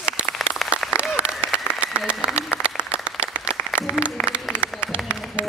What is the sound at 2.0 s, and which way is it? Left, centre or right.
Applause, centre.